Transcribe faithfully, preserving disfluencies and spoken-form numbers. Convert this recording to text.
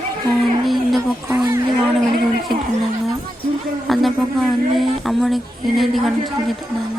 வந்து இந்த பக்கம் வந்து வான வேடிக்கை வெடிச்சிட்டு இருந்தாங்க. அந்த பக்கம் வந்து அம்மனுக்கு நேர்த்திக்கடன் செஞ்சுட்டு இருந்தாங்க.